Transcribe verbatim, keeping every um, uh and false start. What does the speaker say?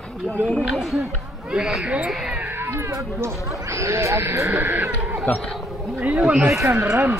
Come. Even I can run.